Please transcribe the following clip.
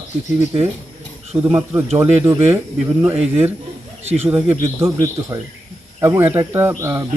পৃথিবীতে শুধুমাত্র জলে ডুবে বিভিন্ন এজের শিশু থেকে বৃদ্ধ মৃত্যু হয় এবং এটা একটা।